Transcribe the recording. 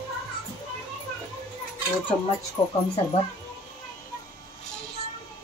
2 चम्मच कोकम सरबत.